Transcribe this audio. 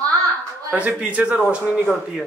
ऐसे पीछे से रोशनी निकलती है।